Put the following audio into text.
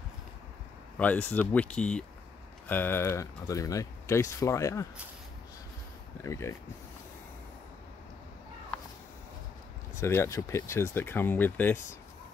Right, this is a Wiki, I don't even know, Ghostflyer. There we go. So the actual pictures that come with this.